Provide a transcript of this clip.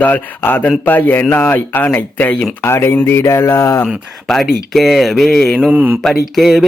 அதன் பயனாய் அனைத்தையும் அடைந்திடலாம். படிக்க வேணும் படிக்க.